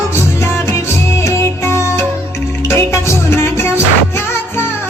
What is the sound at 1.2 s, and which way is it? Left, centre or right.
Music, left.